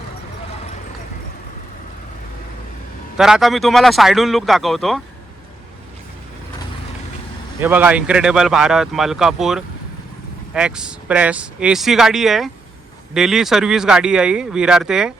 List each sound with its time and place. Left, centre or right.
3.2 s speech: centre
7.6 s speech: centre